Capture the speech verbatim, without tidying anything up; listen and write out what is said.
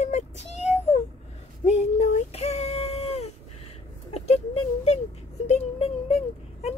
มาเที่ยว แม่น้อยค่ะ ดึงดึงดึงดึงดึงดึง.